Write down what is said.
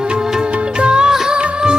దాహము.